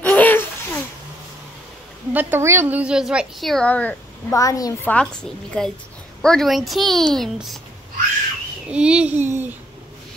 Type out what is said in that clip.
But the real losers right here are Bonnie and Foxy because we're doing teams.